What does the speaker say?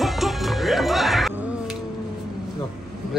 No.